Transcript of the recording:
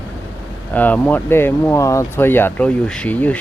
Muaj dej muaj txhua yam rau yus siv ywj.